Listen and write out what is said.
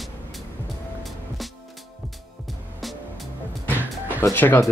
But check out